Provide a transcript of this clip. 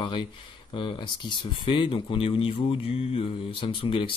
À ce qui se fait. Donc on est au niveau du Samsung Galaxy.